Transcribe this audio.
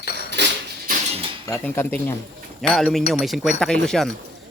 Dating kantin yan. Ya, aluminium, may 50 kilos yan.